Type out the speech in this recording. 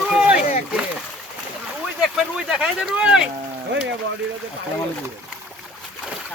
রুই দেখবে, রুই দেখাই দে রুই। আসসালামু আলাইকুম।